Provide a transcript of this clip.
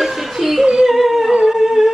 Your cheek.